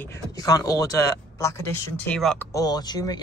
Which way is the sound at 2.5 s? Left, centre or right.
Centre.